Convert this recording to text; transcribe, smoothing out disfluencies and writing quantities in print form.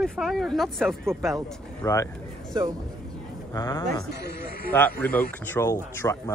Fired, not self-propelled. Right. So. That remote control TrackMan.